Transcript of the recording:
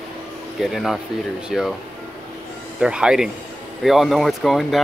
Get in our feeders, yo. They're hiding. We all know what's going down.